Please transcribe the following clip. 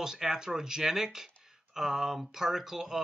Most atherogenic particle